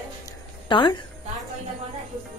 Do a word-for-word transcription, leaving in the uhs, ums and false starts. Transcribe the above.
टाण।